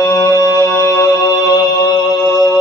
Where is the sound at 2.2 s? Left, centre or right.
Left.